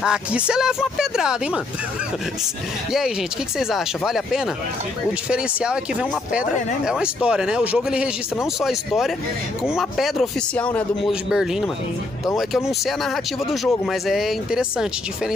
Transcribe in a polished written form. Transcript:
Aqui você leva uma pedrada, hein, mano? E aí, gente, o que que vocês acham? Vale a pena? O diferencial é que vem uma pedra, né? É uma história, né? O jogo ele registra não só a história, como uma pedra oficial, né, do Muro de Berlim, mano. Então é que eu não sei a narrativa do jogo, mas é interessante, diferencial.